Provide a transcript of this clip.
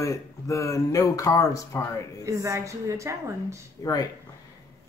The no carbs part is actually a challenge. Right.